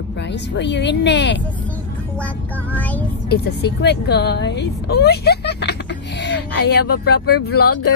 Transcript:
Surprise for you, isn't it? It's a secret, guys. It's a secret, guys. Oh, I have a proper vlogger.